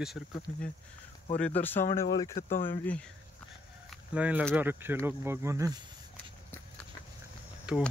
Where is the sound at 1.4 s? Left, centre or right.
Centre.